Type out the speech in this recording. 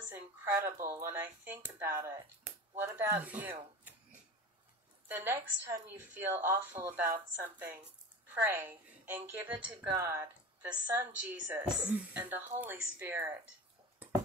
Incredible when I think about it. What about you? The next time you feel awful about something, pray and give it to God, the Son Jesus, and the Holy Spirit.